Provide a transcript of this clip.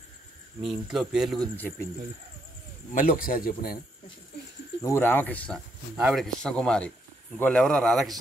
మీ ఇంట్లో పేర్ల గురించి చెప్పింది మళ్ళీ ఒకసారి చెప్పు. నేను నువ్వు రామకృష్ణ, ఆవిడ కృష్ణకుమారి, ఇంకోళ్ళు ఎవరో రాధాకృష్ణ.